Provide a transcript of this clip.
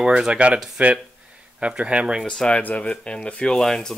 Words, I got it to fit after hammering the sides of it, and the fuel line's